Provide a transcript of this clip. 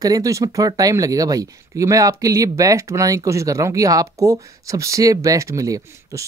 करें तो इसमें थोड़ा टाइम लगेगा भाई, क्योंकि मैं आपके लिए बेस्ट बनाने की कोशिश कर रहा हूँ कि आपको सबसे बेस्ट मिले। तो।